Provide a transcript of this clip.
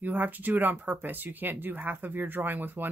You have to do it on purpose. You can't do half of your drawing with one